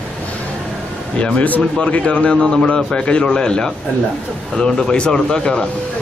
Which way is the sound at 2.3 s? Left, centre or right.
Centre.